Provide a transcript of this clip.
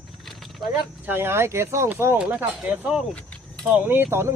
ประหยัดใช้หายเกตซ่องซ่องนะครับเกตซ่องซองนี้ต่อหนึ่ง